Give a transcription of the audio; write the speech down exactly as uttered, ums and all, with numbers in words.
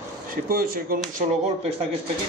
Si puede ser con un solo golpe, esta que es pequeña.